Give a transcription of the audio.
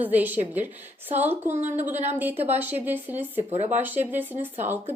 Değişebilir. Sağlık konularında bu dönem diyete başlayabilirsiniz, spora başlayabilirsiniz, sağlıklı